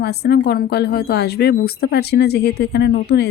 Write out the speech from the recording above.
আসছে না, গরমকালে হয়তো আসবে, বুঝতে পারছি না, যেহেতু এখানে নতুন।